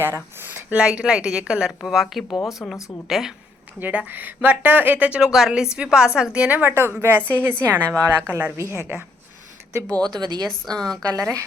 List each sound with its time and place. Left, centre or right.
0.0 s a sound: right
0.9 s a woman's voice: centre
3.8 s speech: right
5.2 s a woman's voice: centre
6.6 s a woman's voice: right
7.9 s speech: right
8.3 s speech: centre
10.1 s speech: right
10.8 s a woman's voice: centre
11.1 s speech: right